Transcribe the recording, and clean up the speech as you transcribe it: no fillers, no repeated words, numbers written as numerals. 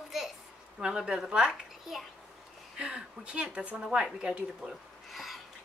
This. You want a little bit of the black? Yeah. We can't. That's on the white. We got to do the blue.